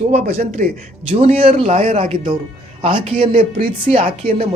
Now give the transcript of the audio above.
Shobha Bhajantri junior lawyer ಆಗಿದ್ದವರು. ಆಕೆಯನ್ನೇ ಪ್ರೀತಿಸಿ ಆಕೆಯನ್ನೇ.